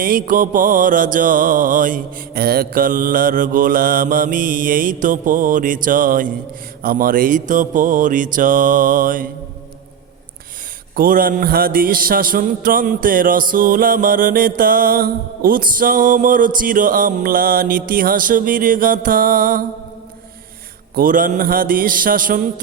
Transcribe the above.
কো পরাজয়, এক আল্লাহর গোলাম আমি, এই তো পরিচয়, আমার এই তো পরিচয়। কোরআন হাদিস শাসন তন্ত্রে রসুল আমার নেতা, উৎসাহ মোর চির আমলান ইতিহাস বীর গাথা। কোরআন হাদিস শাসন।